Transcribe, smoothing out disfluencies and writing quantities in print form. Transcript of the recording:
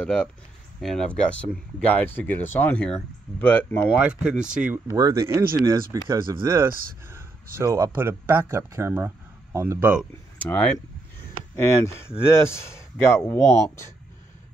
Up, and I've got some guides to get us on here, but my wife couldn't see where the engine is because of this, so I put a backup camera on the boat. All right, and this got wonked.